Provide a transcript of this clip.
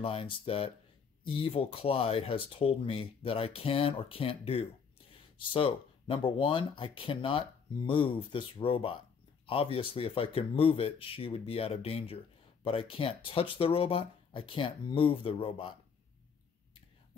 Lines that evil Clyde has told me that I can or can't do. So, number one, I cannot move this robot. Obviously, if I could move it, she would be out of danger. But I can't touch the robot. I can't move the robot.